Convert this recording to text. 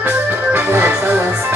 Gracias, aguas.